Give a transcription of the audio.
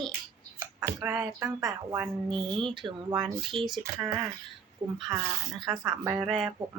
ปักแรกตั้งแต่วันนี้ถึงวันที่ 15 กุมภานะคะ3ใบแรก6